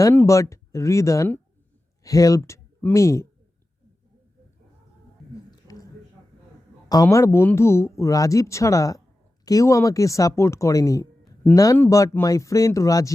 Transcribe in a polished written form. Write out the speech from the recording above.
None but Ridan helped me. আমার বন্ধু রাজীব ছাড়া কেউ আমাকে সাপোর্ট করেনি। None but my friend Rajib.